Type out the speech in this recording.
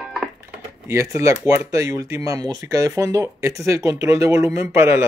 Y esta es la cuarta y última música de fondo. Este es el control de volumen para la